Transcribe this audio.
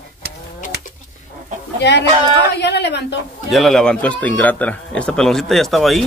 Ya la levantó. Ya la levantó esta ingrata. Esta peloncita ya estaba ahí.